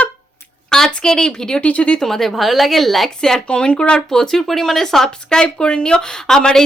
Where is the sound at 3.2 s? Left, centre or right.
Centre.